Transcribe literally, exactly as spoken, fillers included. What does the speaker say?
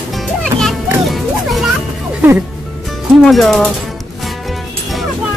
কি মজা।